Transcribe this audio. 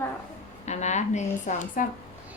อ่ะนะหนึ่งสองสาม